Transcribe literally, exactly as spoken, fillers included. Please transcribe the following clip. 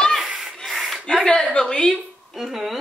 You said believe? Mm-hmm.